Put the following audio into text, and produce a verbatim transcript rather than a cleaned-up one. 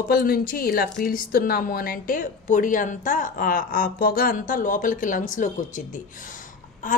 లోపల నుంచి ఇలా పీలుస్తున్నాము అని అంటే పొడి అంతా ఆ పొగ అంతా లోపలికి లంగ్స్లోకి వచ్చిద్ది.